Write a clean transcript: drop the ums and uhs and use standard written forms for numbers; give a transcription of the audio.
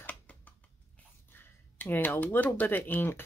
I'm getting a little bit of ink